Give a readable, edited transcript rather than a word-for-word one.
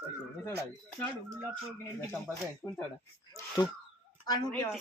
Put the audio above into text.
નહીં ચડાવી. સંપર્ક કોણ ચડે? તું.